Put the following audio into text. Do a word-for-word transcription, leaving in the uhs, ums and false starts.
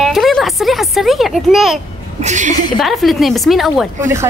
يلا يلا على السريع على السريع. الاثنين. بعرف الاثنين بس مين أول؟